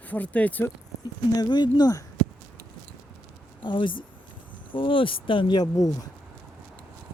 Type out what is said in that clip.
Фортецю не видно. А ось там я був.